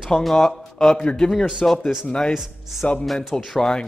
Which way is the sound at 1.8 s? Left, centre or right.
Centre.